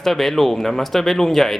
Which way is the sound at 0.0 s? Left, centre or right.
Centre.